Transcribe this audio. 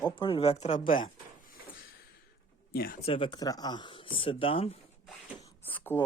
Opel Vectra B. Ні, це Vectra A. Седан. Скло.